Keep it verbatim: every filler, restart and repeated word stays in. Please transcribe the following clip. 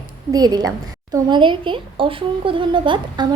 দিয়ে দিলাম। তোমাদেরকে অসংখ্য ধন্যবাদ আমার।